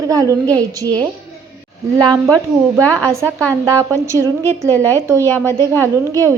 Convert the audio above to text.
घालून घ्यायची आहे. लांबट उभा असा कांदा आपण चिरून घेतलेला आहे, तो यामध्ये घालून घेऊ.